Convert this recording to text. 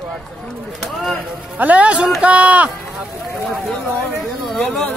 અલે સુનકા.